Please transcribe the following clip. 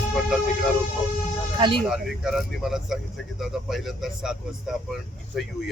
निघणार होतो. खाली. आर्वीकरांनी मला सांगितलं की दादा, पहिल्यांदा 7 वाजता आपण इथं येऊया.